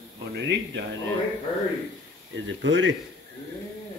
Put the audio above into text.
Underneath down there. Oh, it's pretty. Is it pretty? Yeah.